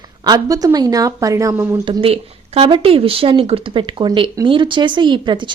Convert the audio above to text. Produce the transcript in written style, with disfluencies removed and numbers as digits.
అద్భుతమైన పరిణామం ఉంటుంది. కాబట్టి ఈ విషయాన్ని గుర్తుపెట్టుకోండి. మీరు చేసే ఈ ప్రతి